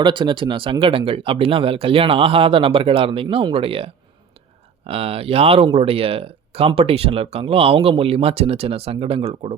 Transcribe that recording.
சின்ன சின்ன சங்கடங்கள் அப்படின்னா கல்யாணம் ஆகாத நபர்களாக இருந்தீங்கன்னா உங்களுடைய யார் உங்களுடைய காம்படிஷனில் இருக்காங்களோ அவங்க மூலியமாக சின்ன சின்ன சங்கடங்கள் கொடுக்கும்.